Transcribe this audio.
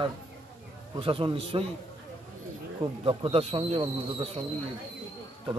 প্রশাসন নিশ্চয়ই খুব দক্ষতার সঙ্গে এবং দ্রুততার সঙ্গে।